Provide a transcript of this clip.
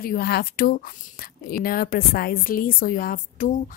You have to precisely, so you have to